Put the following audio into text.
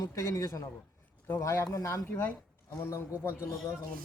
মুখ থেকে নিজে শোনাবো। তো ভাই, আপনার নাম কি ভাই? আমার নাম গোপাল চন্দ্র দাস। আমার।